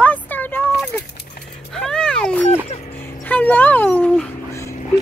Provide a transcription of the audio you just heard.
Lost our dog. Hi. Hello.